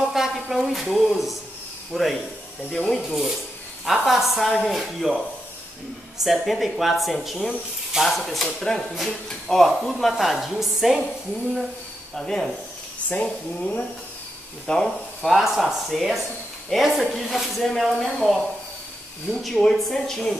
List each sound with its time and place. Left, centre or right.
0.1 s a woman's voice: centre
3.8 s speech: centre
6.1 s speech: centre
12.2 s a woman's voice: centre
13.1 s speech: centre
14.7 s speech: centre
19.4 s a woman's voice: centre